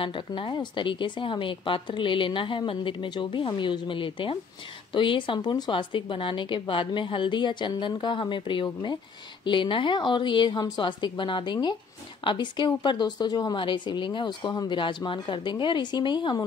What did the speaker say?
रखना है। उस तरीके से हमें एक पात्र ले लेना है मंदिर में जो भी हम यूज़ में लेते हैं। तो ये संपूर्ण स्वास्तिक बनाने के बाद में हल्दी या चंदन का हमें प्रयोग में लेना है और ये हम स्वास्तिक बना देंगे। अब इसके ऊपर दोस्तों जो हमारे शिवलिंग है उसको हम विराजमान कर देंगे और इसी में ही हम।